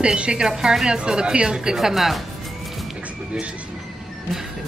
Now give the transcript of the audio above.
Shake it up hard enough so the peels could come out. Expeditiously.